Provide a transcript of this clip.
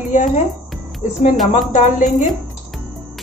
लिया है, इसमें नमक डाल लेंगे।